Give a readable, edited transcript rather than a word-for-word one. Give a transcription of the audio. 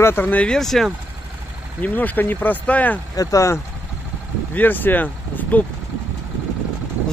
Карбюраторная версия немножко непростая. Это версия с доп.